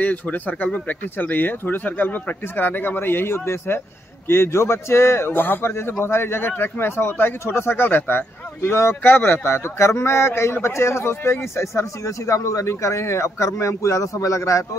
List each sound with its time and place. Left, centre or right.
0.0 s speech: left